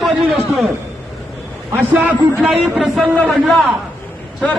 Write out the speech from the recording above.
माझी गोष्ट, अशा कुठलाही प्रसंग घडला तर.